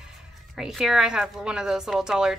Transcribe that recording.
Right here I have one of those little Dollar